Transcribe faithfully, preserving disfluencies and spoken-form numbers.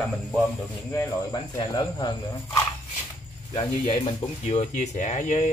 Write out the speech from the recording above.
Mình bơm được những cái loại bánh xe lớn hơn nữa. Rồi như vậy mình cũng vừa chia sẻ với.